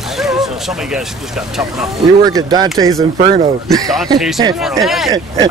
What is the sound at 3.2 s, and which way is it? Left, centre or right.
Speech, right.